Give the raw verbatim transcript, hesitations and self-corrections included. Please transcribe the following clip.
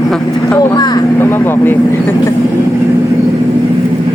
โทรมา ต้องมาบอกเลข